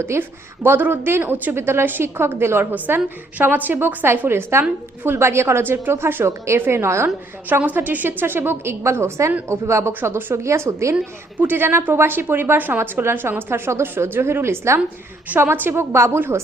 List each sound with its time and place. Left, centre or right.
0.0 s a woman's voice: right
2.7 s a woman's voice: right
6.2 s speech: right
7.6 s a woman's voice: right
10.3 s speech: right
11.3 s a woman's voice: right
15.4 s a woman's voice: right